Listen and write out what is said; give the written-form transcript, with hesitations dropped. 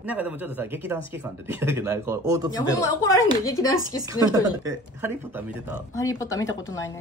なんかでもちょっとさ、劇団四季感出てきたけど、こう凹凸いや、ほんま怒られんで、劇団四季好きな人に。え、ハリーポッター見てた？ハリーポッター見たことないね。